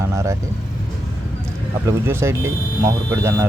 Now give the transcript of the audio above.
राहणार आहे. आपल्या उजव्या साईडले माहूरकडे जाणार.